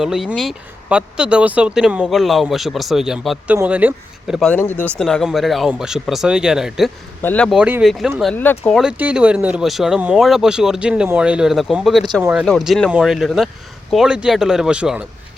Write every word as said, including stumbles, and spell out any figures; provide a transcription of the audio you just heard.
ഇനി പത്ത് ദിവസത്തിന് മുകളിലാവും പശു പ്രസവിക്കാൻ. പത്ത് മുതൽ ഒരു പതിനഞ്ച് ദിവസത്തിനകം വരെ ആവും പശു പ്രസവിക്കാനായിട്ട്. നല്ല ബോഡി വെയ്റ്റിലും നല്ല ക്വാളിറ്റിയിൽ വരുന്ന ഒരു പശുവാണ്. മോഴ പശു, ഒറിജിനൽ മോഴയിൽ വരുന്ന, കൊമ്പ് കടിച്ച മോഴയല്ല, ഒറിജിനൽ മോഴയിൽ വരുന്ന ക്വാളിറ്റി ആയിട്ടുള്ള ഒരു പശുവാണ്.